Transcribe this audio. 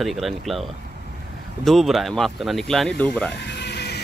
दिख रहा है निकला हुआ, डूब रहा है, माफ़ करना, निकला नहीं डूब रहा है।